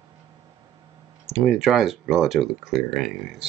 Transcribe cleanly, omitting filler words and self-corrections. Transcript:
I mean, it dries relatively clear anyways.